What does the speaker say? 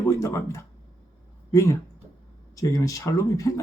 보인다고 합니다. 왜냐? 저에게는 샬롬이 평강이.